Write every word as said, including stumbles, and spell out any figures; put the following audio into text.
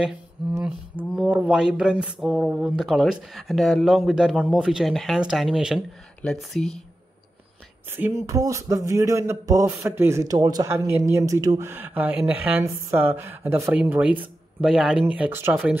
Mm, more vibrance or in the colors, and along with that one more feature, enhanced animation. Let's see. It improves the video in the perfect ways. It also having M E M C to uh, enhance uh, the frame rates by adding extra frames.